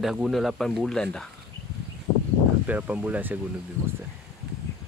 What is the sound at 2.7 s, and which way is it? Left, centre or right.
Speech, centre.